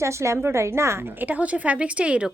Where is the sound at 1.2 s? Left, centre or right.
Right.